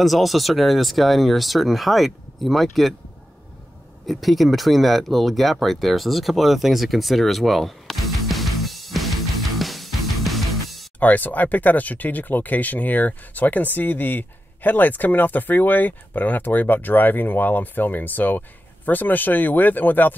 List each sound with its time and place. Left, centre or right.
0.0 s speech: centre
4.0 s a sound: centre
11.0 s speech: left